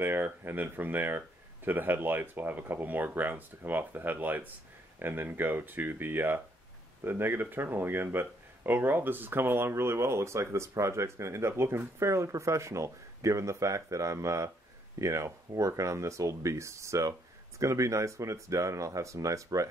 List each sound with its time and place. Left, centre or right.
0.0 s speech: right